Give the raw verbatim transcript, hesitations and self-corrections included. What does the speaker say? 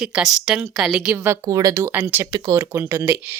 కష్టం కలిగివ్వకూడదు అని చెప్పి కోరుకుంటుంది.